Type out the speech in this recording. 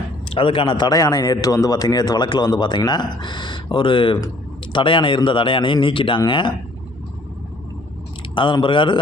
அதுக்கான தடையாணை நேற்று வந்து பார்த்திங்கன்னா, நேற்று வழக்கில் வந்து பார்த்திங்கன்னா ஒரு தடையாணை இருந்த தடையாணையை நீக்கிட்டாங்க. அதன் பிறகு.